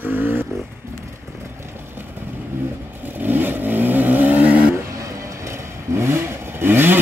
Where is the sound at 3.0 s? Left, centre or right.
Right.